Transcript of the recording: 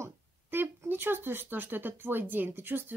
Ты не чувствуешь то, что это твой день, ты чувствуешь,